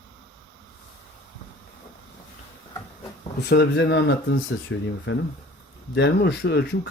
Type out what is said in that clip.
Bu sırada bize ne anlattığını size söyleyeyim efendim. Delme uçlu ölçüm.